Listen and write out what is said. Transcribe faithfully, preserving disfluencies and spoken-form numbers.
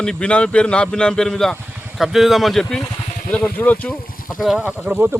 నీ బినామీ పేరు, నా బినామీ పేరు మీద కబ్జా చేద్దామని చెప్పి మీరు అక్కడ చూడొచ్చు. అక్కడ అక్కడ పోతే.